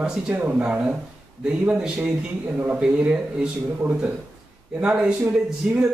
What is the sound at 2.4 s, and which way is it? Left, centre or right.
Speech, centre.